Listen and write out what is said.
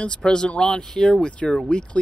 President Ron here with your weekly